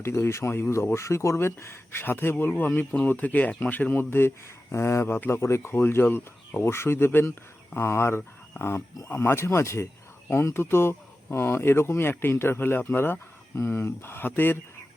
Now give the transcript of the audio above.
তৈরির সময় ইউজ অবশ্যই করবেন। সাথে বলবো আমি 15 থেকে 1 মাসের মধ্যে পাতলা করে খোল জল অবশ্যই দেবেন। আর মাঝে মাঝে অন্তত এরকমই একটা ইন্টারভ্যালে আপনারা ভাতের